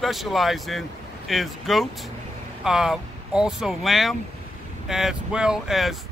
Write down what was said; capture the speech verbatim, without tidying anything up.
Specialize in is goat, uh, also lamb, as well as